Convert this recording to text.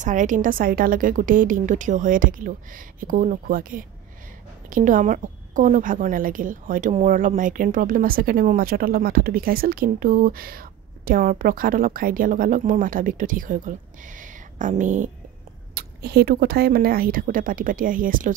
3:30, 4টালৈকে গোটেই দিনটো থিয় হৈয়ে থাকিলোঁ একো নোখোৱাকৈ, কিন্তু আমাৰ অকণো ভাগৰ নালাগিল। হয়তো মোৰ অলপ মাইগ্ৰেইন প্ৰব্লেম আছে কাৰণে মোৰ মাজত অলপ মাথাটো বিষাইছিল, কিন্তু তেওঁৰ প্ৰসাদ অলপ খাই দিয়া লগালগ মোৰ মাথা বিষটো ঠিক হৈ গ'ল। আমি সেইটো কথাই মানে আহি থাকোঁতে পাতি পাতি আহি আছিলোঁ।